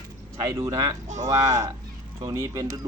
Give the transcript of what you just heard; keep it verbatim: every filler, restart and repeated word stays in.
ใช้ดูนะฮะ เพราะว่าช่วงนี้เป็นฤดู